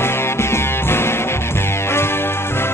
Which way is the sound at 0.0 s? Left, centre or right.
Left.